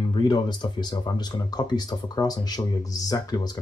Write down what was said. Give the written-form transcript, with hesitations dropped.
Read all the stuff yourself. I'm just going to copy stuff across and show you exactly what's going